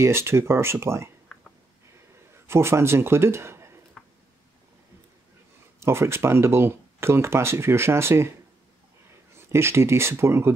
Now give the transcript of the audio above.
DS2 power supply. 4 fans included. Offer expandable cooling capacity for your chassis. HDD support included.